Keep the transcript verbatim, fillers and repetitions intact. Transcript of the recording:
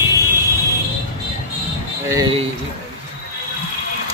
এই।